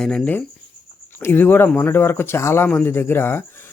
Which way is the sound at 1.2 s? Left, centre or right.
Left.